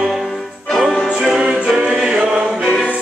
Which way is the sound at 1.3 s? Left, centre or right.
Centre.